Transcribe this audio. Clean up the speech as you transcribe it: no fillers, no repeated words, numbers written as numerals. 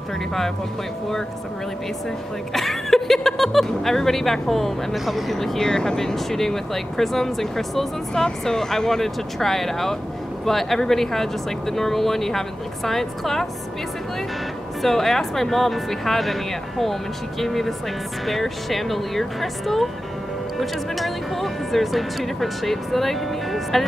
35 1.4 because I'm really basic. Like everybody back home and a couple people here have been shooting with like prisms and crystals and stuff, so I wanted to try it out. But everybody had just like the normal one you have in like science class basically. So I asked my mom if we had any at home, and she gave me this like spare chandelier crystal, which has been really cool because there's like two different shapes that I can use. I